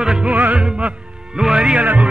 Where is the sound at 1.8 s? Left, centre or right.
Right.